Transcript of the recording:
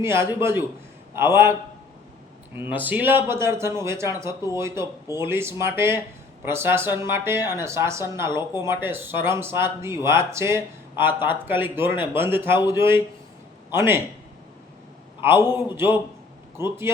આજુબાજુ આવા નશીલા પદાર્થોનું વેચાણ થતું હોય તો પોલીસ માટે, પ્રશાસન માટે અને શાસનના લોકો માટે શરમસારની વાત છે. આ તાત્કાલિક ધોરણે બંધ થવું જોઈએ અને આવું જો કૃત્ય.